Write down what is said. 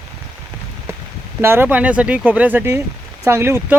नारळ पाण्यासाठी, खोबऱ्यासाठी चांगली उत्तम.